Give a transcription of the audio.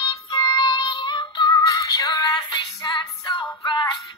Your eyes, they shine so bright.